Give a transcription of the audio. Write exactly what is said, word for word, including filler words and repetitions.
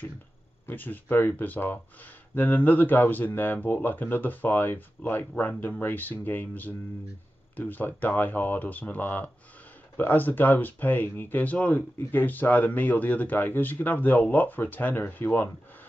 Which was very bizarre. Then another guy was in there and bought like another five like random racing games, and there was like Die Hard or something like that. But as the guy was paying, he goes, oh, he goes to either me or the other guy. He goes, you can have the whole lot for a tenner if you want.